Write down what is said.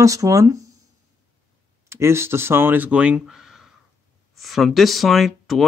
First one is the sound is going from this side